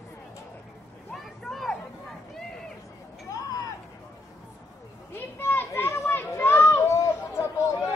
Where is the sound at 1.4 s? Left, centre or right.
Centre.